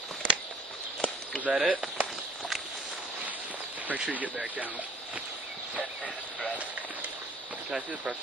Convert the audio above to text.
Was that it? Make sure you get back down. Can I see the press?